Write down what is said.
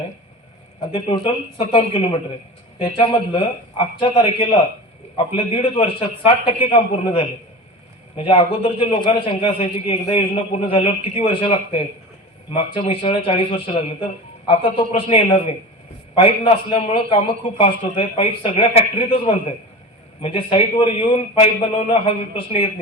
आणि ते total 57 kilometre आहे. त्याच्यामधलं आजच्या तारखेला आपल्या 1.5च वर्षात 60% काम पूर्ण झाले. म्हणजे अगोदरच्या लोकांना शंका असायची की एकदा योजना पूर्ण झाल्यावर किती वर्ष लागत आहेत, मागच्या म्हैसाळला 40 वर्ष लागले, तर आता तो प्रश्न येणार नाही. पाईप नसल्यामुळं कामं खूप फास्ट होत आहेत. पाईप सगळ्या फॅक्टरीतच बनत आहेत, म्हणजे साईटवर येऊन पाईप बनवणं हा प्रश्न येत नाही.